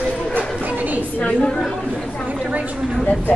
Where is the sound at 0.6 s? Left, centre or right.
Right.